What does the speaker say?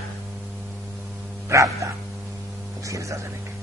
Prawda, potwierdza Zenek.